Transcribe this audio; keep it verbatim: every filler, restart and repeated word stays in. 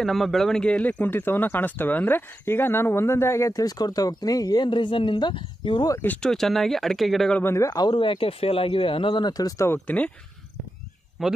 ನಮ್ಮ ಬೆಳವಣಿಗೆಯಲ್ಲಿ ಕುಂಠಿತವನ್ನು ಕಾಣಿಸ್ತವೆ. ಅಂದರೆ ಈಗ ನಾನು ಒಂದೊಂದೇ ಆಗಿ ತಿಳಿಸ್ಕೊಡ್ತಾ ಹೋಗ್ತೀನಿ, ಏನು ರೀಸನ್ನಿಂದ ಇವರು ಇಷ್ಟು ಚೆನ್ನಾಗಿ ಅಡಿಕೆ ಗಿಡಗಳು ಬಂದಿವೆ, ಅವರು ಯಾಕೆ ಫೇಲ್ ಆಗಿವೆ ಅನ್ನೋದನ್ನು ತಿಳಿಸ್ತಾ ಹೋಗ್ತೀನಿ. ಮೊದಲು.